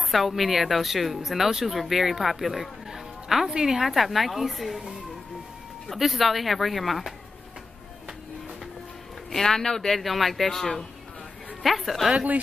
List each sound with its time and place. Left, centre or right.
0.0 s speech: centre
2.9 s music: centre
3.4 s a woman's voice: right
3.8 s speech: centre
5.9 s speech: centre
9.3 s speech: centre
11.6 s speech: centre